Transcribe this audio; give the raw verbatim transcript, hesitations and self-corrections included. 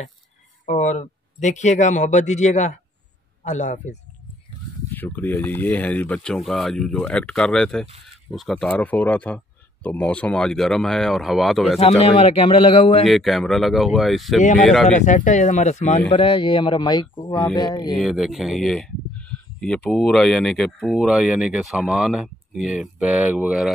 और देखिएगा, मोहब्बत दीजिएगा। अल्लाह हाफिज़। शुक्रिया जी। ये है जी बच्चों का आज जो एक्ट कर रहे थे उसका तारुफ़ हो रहा था। तो मौसम आज गर्म है और हवा तो वैसे चल रही है। हमारा कैमरा लगा हुआ है, ये कैमरा लगा हुआ है, इससे ये मेरा भी सेट है, ये हमारा सामान पर है, ये हमारा माइक वहाँ पे है। ये, ये देखें, ये ये पूरा यानी कि पूरा यानी कि सामान है, ये बैग वगैरह।